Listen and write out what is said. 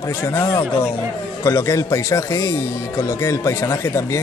Impresionado con lo que es el paisaje y con lo que es el paisanaje también.